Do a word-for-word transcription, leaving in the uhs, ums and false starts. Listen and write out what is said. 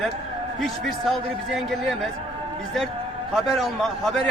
Hiçbir saldırı bizi engelleyemez. Bizler haber alma, haber